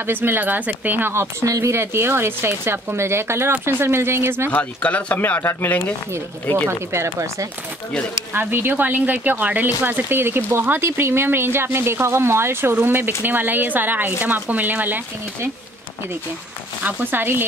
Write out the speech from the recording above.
आप इसमें लगा सकते हैं, ऑप्शनल भी रहती है और इस टाइप से आपको मिल जाए। Colour option sir मिल जाएंगे इसमें? हाँ जी, कलर सब में 8-8 मिलेंगे। ये देखिए बहुत ही प्यारा पर्स है। ये देखिए, आप वीडियो कॉलिंग करके ऑर्डर लिखवा सकते हैं। ये देखिए बहुत ही प्रीमियम रेंज है, आपने देखा होगा मॉल शोरूम में बिकने वाला ये सारा आइटम आपको मिलने वाला है। नीचे ये देखिए आपको सारी।